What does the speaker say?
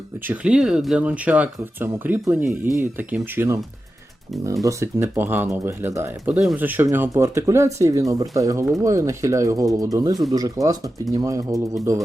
чехлі для нунчак, в цьому кріпленні, і таким чином досить непогано виглядає. Подивимося, що в нього по артикуляції. Він обертає головою, нахиляє голову донизу, дуже класно, піднімає голову доверху.